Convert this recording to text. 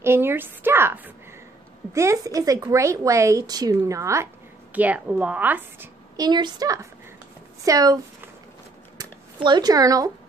In your stuff. This is a great way to not get lost in your stuff. So, FlowJournal.